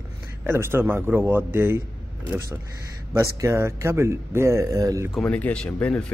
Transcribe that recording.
هذا بيشتغل مع Growatt Deye اللي بيشتغل، بس ككابل ال communication بين.